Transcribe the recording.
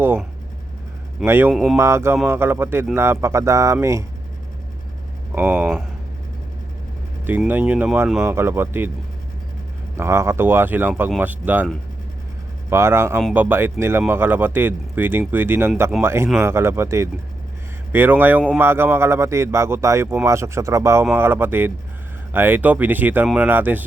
Ngayong umaga mga kalapatid, napakadami. Oh. Tingnan nyo naman mga kalapatid. Nakakatuwa silang pagmasdan. Parang ang babait nila mga kalapatid. Pwedeng pwede nang dakmain mga kalapatid. Pero ngayong umaga mga kalapatid, bago tayo pumasok sa trabaho mga kalapatid, ay ito, pinisitan muna natin.